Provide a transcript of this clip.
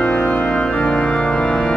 (no speech)